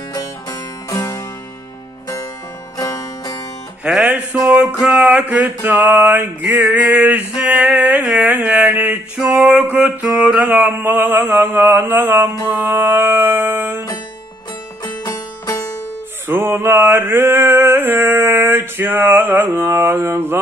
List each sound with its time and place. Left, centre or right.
0.1 s music: left
2.8 s music: left
3.8 s music: centre; by 13.8 s right
15.0 s music: left
16.3 s music: right